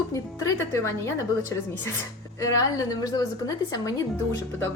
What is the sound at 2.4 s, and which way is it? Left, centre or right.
A woman's voice, centre.